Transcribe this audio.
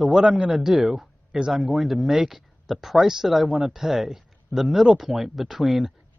So what I'm going to do is I'm going to make the price that I want to pay the middle point between